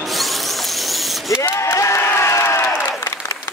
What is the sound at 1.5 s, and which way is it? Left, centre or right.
Crowd, left.